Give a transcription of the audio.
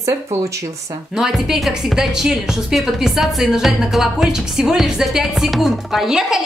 Рецепт получился. Ну а теперь, как всегда, челлендж. Успей подписаться и нажать на колокольчик всего лишь за 5 секунд. Поехали!